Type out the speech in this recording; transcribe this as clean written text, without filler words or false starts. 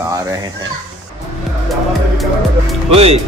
आ रहे हैं। ओए।